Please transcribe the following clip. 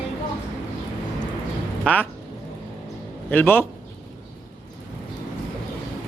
Ha? Elbow?